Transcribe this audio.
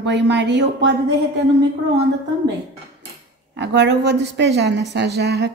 Banho-maria ou pode derreter no micro-ondas também. Agora eu vou despejar nessa jarra.